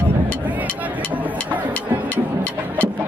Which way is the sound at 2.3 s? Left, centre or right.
Right.